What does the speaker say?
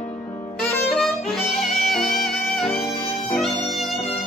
(no speech)